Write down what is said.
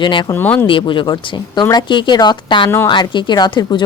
জন্য এখন মন দিয়ে পুজো করছে। তোমরা কে কে রথ টানো আর কে কে রথের পুজো।